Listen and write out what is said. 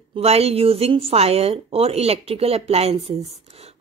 while using fire or electrical appliances.